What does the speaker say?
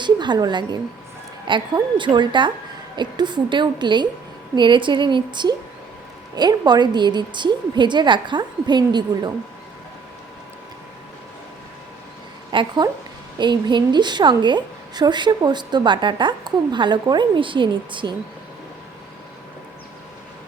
ভালো লাগে। এখন ঝোলটা একটু ফুটে উঠলেই নেড়ে চেড়ে নিচ্ছি। এরপরে দিয়ে দিচ্ছি ভেজে রাখা ভেন্ডিগুলো। এখন এই ভেন্ডির সঙ্গে সর্ষে পোস্ত বাটাটা খুব ভালো করে মিশিয়ে নিচ্ছি।